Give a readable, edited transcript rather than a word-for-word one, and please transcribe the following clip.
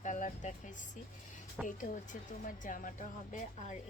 Colour দেখাইছি। এটা হচ্ছে তোমার জামাটা হবে। আর।